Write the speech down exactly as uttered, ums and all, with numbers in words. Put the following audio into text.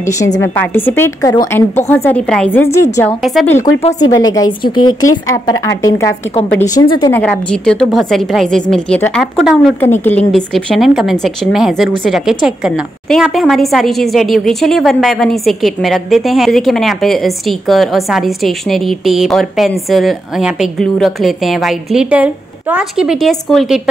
Competition में participate करो and बहुत सारी प्राइजेस जीत जाओ। ऐसा बिल्कुल पॉसिबल है गाइज, क्योंकि क्लिफ ऐप पर art and craft के कॉम्पिटिशन होते हैं, अगर आप जीते हो तो बहुत सारी प्राइजेस मिलती है। तो ऐप को डाउनलोड करने की link description and comment section में है, जरूर से जाके चेक करना। तो यहाँ पे हमारी सारी चीज रेडी हो गई। चलिए one by one इसे किट में रख देते हैं। तो देखिए मैंने यहाँ पे स्टिकर और सारी स्टेशनरी, टेप और पेंसिल, यहाँ पे ग्लू रख लेते हैं, व्हाइट ग्लिटर। तो आज की B T S school kit.